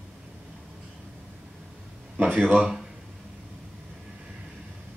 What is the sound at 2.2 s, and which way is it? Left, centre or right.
Speech, right.